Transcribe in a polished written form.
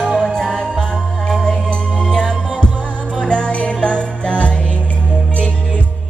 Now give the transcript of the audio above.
จากไป อยากบอกว่าบ่ได้ตั้งใจ ติดยิ้ม